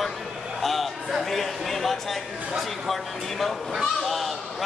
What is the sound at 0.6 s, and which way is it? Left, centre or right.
Speech, centre.